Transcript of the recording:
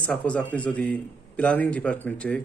suppose আপনি যদি planning ডিপার্টমেন্টে